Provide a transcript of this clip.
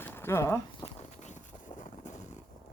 자.